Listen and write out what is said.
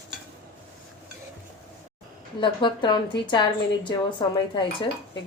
લગભગ 3થી 4 મિનિટ જેવો સમય થાય છે.